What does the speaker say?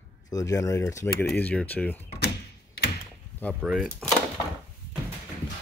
for the generator to make it easier to operate.